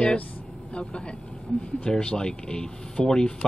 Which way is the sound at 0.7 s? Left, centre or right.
Left.